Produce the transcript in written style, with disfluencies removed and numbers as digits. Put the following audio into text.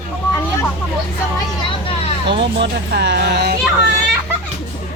อันนี้ของขโมยส่งให้อีกแล้วค่ะ ผมว่ามดนะครับ พี่หอ